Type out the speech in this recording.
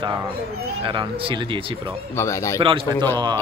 Erano sì le 10 però. Vabbè, dai. Però rispetto